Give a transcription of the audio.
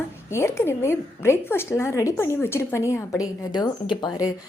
ஏற்கனவே பிரேக்ஃபாஸ்ட்லாம் ரெடி பண்ணி வச்சிருப்பனே அப்படின்னதும், இங்கே பாரு.